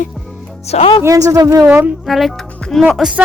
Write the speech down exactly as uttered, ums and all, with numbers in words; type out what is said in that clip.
Co? Nie wiem, co to było, ale k- no.